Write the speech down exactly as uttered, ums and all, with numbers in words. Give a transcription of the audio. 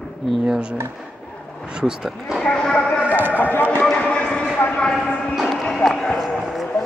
Jerzy Szustak.